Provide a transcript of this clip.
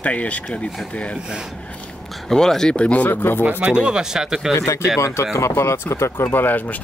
Teljes kreditet érte. A Balázs épp egy mondatban volt, Majd Tomi. Olvassátok el az Miután kibontottam a palackot, akkor Balázs most.